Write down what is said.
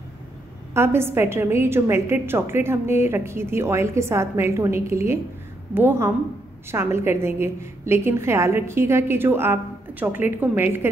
अब इस बैटर में जो मेल्टेड चॉकलेट हमने रखी थी ऑयल के साथ मेल्ट होने के लिए, वो हम शामिल कर देंगे। लेकिन ख्याल रखिएगा कि जो आप चॉकलेट को मेल्ट करें।